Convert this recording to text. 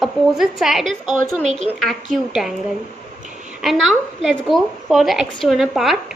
Opposite side is also making acute angle. And now let's go for the external part.